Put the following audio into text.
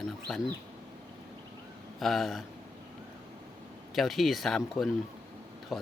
ฝัน เจ้าที่สามคนถอด